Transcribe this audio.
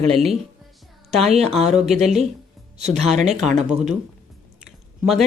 ತಾಯಿಯ ಆರೋಗ್ಯದಲ್ಲಿ ಸುಧಾರಣೆ ಕಾಣಬಹುದು. ಮಗನ.